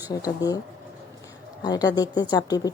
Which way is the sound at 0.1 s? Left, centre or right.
Centre.